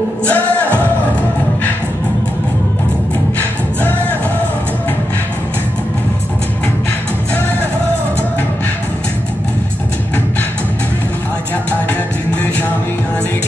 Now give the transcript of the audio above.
आजा आजा जिंद शामी आने।